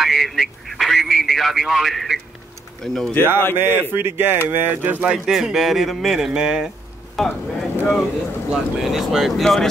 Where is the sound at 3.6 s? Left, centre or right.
Right.